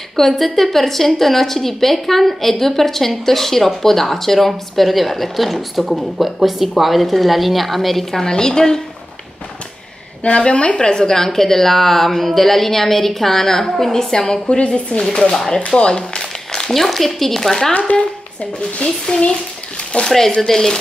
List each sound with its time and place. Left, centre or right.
0.1 s a woman's voice: centre
8.2 s a woman's voice: left
10.2 s a woman's voice: left
15.7 s a woman's voice: centre
16.2 s a sound: left
16.7 s a woman's voice: centre
17.9 s speech: left
20.1 s a woman's voice: centre